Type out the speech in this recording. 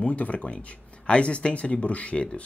Muito frequente. A existência de bruxedos.